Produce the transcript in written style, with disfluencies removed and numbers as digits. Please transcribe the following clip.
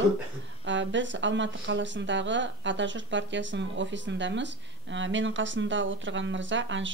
Біз Алматы қаласындағы Атажұрт партиясының офисындамыз. Менің қасымда отырған мырза.